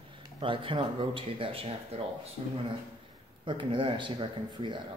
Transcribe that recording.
But I cannot rotate that shaft at all. So I'm going to look into that and see if I can free that up.